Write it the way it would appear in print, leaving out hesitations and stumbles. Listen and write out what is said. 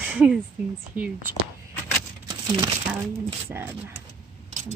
This thing's huge. It's an Italian sub.